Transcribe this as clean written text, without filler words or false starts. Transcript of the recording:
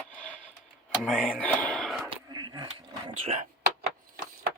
Main. Отже.